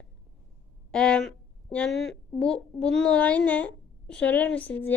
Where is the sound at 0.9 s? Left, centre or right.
Centre.